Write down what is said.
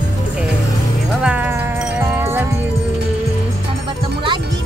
Oke, bye-bye. Love you. Sampai bertemu lagi.